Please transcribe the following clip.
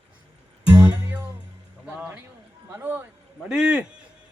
માનવીઓ, ગંધણીઓ, મનોજ. મડી.